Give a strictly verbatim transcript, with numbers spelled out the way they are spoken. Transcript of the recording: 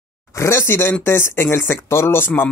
Residentes en el sector Los Mameyes.